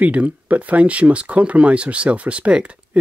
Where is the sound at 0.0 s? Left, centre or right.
Right.